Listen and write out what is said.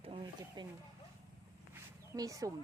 ตรงนี้จะเป็น มีสุ่ม